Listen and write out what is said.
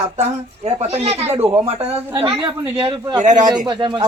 આવતા હું એ પતંગ મેકી દે ડોહવા માટે. આ નીકળી આપણને યાર એરા રાહ દે. બજારમાં.